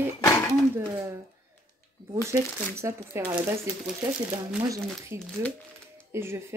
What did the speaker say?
Des grandes brochettes comme ça pour faire à la base des brochettes. Et ben moi j'en ai pris deux et je vais faire.